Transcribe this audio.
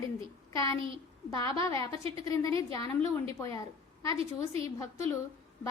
కానీ బాబా వేప చెట్టు క్రిందనే ధ్యానంలో ఉండిపోయారు. అది చూసి భక్తులు.